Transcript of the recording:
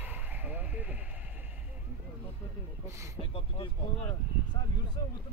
Sal yursa.